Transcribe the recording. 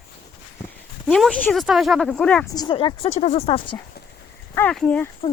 Nie musicie zostawiać łapek w górę, jak chcecie, to zostawcie. A jak nie, to